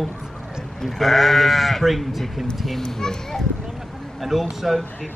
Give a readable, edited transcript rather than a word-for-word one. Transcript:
You've got all the spring to contend with. And also, it